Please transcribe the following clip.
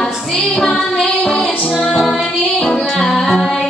I see my name in shining lights.